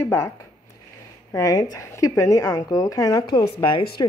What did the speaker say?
Back, right? Keeping the ankle kind of close by, straight.